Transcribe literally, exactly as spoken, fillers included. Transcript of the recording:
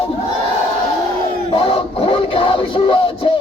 বরং খুন খারাপি শুরু হয়েছে।